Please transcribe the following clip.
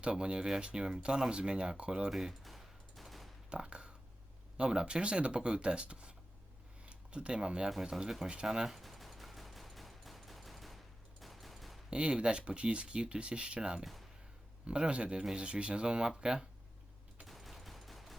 To, bo nie wyjaśniłem. To nam zmienia kolory. Tak. Dobra, przejdźmy sobie do pokoju testów. Tutaj mamy jakąś tam zwykłą ścianę. I widać pociski, które się strzelamy. Możemy sobie tutaj zmienić oczywiście znowu mapkę.